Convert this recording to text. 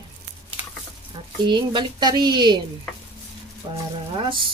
Ating baliktarin para